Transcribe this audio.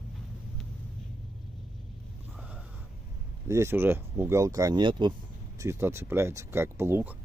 Здесь уже уголка нету, чисто цепляется как плуг.